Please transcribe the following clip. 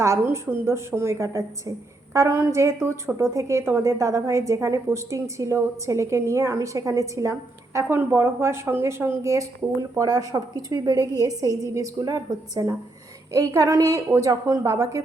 দারুণ সুন্দর সময় কাটাচ্ছে। কারণ যেহেতু ছোট থেকে তোমাদের দাদাভাইয়ের যেখানে পোস্টিং ছিল ছেলেকে নিয়ে আমি সেখানে ছিলাম। এখন বড় হওয়ার সঙ্গে সঙ্গে স্কুল পড়া সব কিছুই বেড়ে গিয়ে সেই জিনিসগুলো আর হচ্ছে না। এই কারণে ও যখন বাবাকে